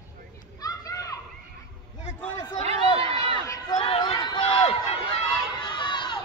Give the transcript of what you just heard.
Look at Clay, Summer! Summer, look at Clay!